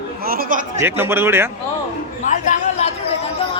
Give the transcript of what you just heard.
एक नंबर जोडी हा. हो, माल चांगला लातूर त्यांचा.